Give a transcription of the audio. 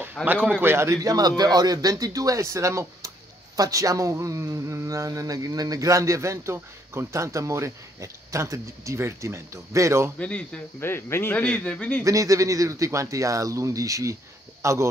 Ma comunque arriviamo alle ore 22 e facciamo un grande evento con tanto amore e tanto divertimento, vero? Venite. Venite. Venite, venite. Venite, venite tutti quanti all'11 agosto.